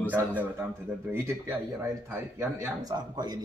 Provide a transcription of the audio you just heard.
እንዳለ በጣም ተደርድሮ የኢትዮጵያ አየር ኃይል ታሪክ ያ መጽሐፍ እንኳ የኔ።